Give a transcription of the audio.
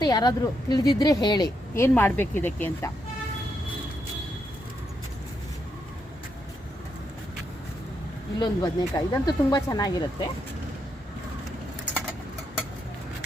ಯಾರಾದರೂ ತಿಳಿದಿದ್ರೆ ಹೇಳಿ, ಏನು ಮಾಡಬೇಕು ಇದಕ್ಕೆ ಅಂತ. ಇಲ್ಲೊಂದು ಬದನೆಕಾಯಿ, ಇದಂತೂ ತುಂಬ ಚೆನ್ನಾಗಿರುತ್ತೆ.